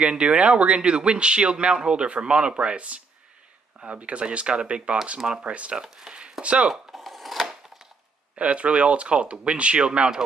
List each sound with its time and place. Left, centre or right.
0.0 s a man's voice: centre
6.7 s a sound: centre
8.4 s speech: right